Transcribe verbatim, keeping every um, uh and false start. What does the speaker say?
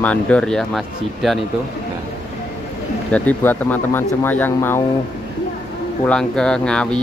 Mandor ya, Mas Jidan itu. Nah, jadi buat teman-teman semua yang mau pulang ke Ngawi.